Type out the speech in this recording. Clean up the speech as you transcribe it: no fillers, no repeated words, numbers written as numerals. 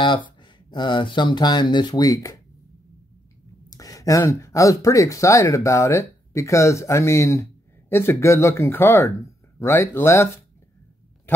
Sometime this week. And I was pretty excited about it because, I mean, it's a good looking card. Right, left,